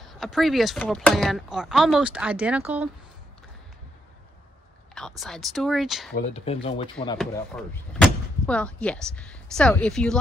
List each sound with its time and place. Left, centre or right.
0.0 s speech: centre
4.9 s speech: centre
6.3 s speech: centre
7.2 s speech: centre